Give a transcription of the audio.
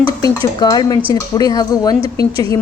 1 pinch ಕಾಳು ಮೆಣಸಿನ ಪುಡಿ ಹಾಗೂ 1 ಪಿಂಚು.